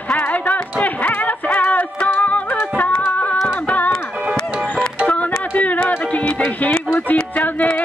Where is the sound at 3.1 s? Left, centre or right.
Left.